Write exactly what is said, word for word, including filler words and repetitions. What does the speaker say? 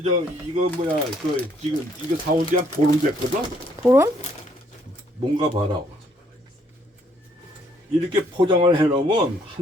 저 이거 뭐야, 그 지금 이거 사온 지 한 보름 됐거든? 보름? 뭔가 봐라. 이렇게 포장을 해놓으면.